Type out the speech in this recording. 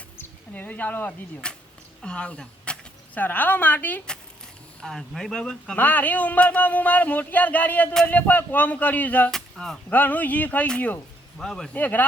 અને એનો ચાલો વધી દ્યો. હા, ઉઠા. સરાવો માટી. આ નહીં બરાબર. મારી ઉંમરમાં હું મારે મોટિયાર ગાડી હતું એટલે કોઈ કોમ કર્યું છે. હા. ઘણું જી ખાઈ ગયો. બરાબર. એ.